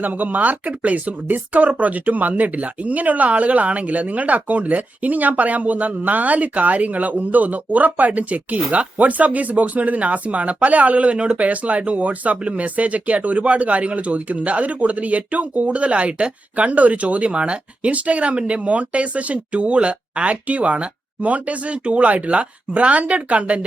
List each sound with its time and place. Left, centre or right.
0.0 s speech: right